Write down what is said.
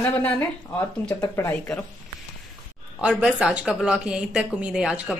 बनाना है और तुम जब तक पढ़ाई करो। और बस आज का व्लॉग यहीं तक। उम्मीद है आज का।